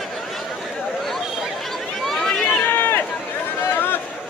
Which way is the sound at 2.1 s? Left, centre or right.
Centre.